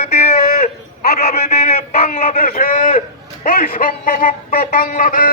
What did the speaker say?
দিয়ে আগামী দিনে বাংলাদেশে বৈষম্য মুক্ত বাংলাদেশ।